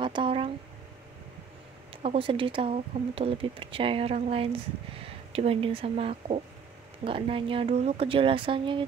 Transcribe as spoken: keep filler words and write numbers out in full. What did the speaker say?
Kata orang. Aku sedih tahu kamu tuh lebih percaya orang lain dibanding sama aku. Nggak nanya dulu kejelasannya gitu.